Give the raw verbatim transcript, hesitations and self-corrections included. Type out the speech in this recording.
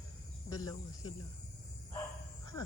Dalawa sila. Huh.